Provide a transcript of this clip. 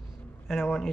And I want you